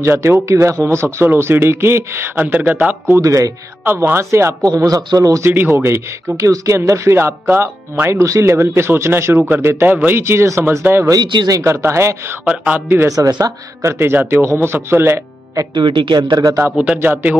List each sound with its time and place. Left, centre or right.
0.0 s speech: right
1.2 s speech: right
2.3 s speech: centre
3.2 s a man's voice: right
3.8 s speech: right
5.5 s speech: right
12.4 s speech: centre
12.8 s speech: right
15.7 s speech: right
16.3 s a man's voice: right
16.7 s speech: centre